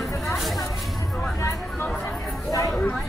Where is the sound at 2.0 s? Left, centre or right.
Left.